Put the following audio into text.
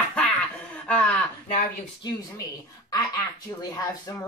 Now, if you excuse me, I actually have some